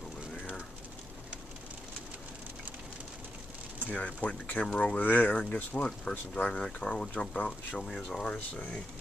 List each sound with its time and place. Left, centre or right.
3.8 s speech: left
5.9 s speech: centre
8.4 s speech: left